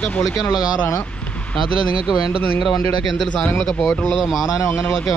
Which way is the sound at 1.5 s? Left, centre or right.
Centre.